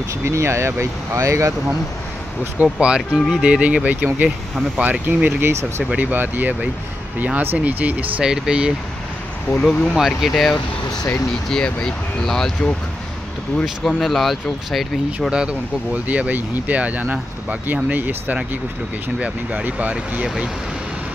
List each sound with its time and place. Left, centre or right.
0.2 s speech: right
2.6 s speech: centre
8.2 s speech: centre
9.5 s speech: centre
9.9 s speech: centre
11.5 s speech: centre
13.8 s speech: centre
15.3 s speech: right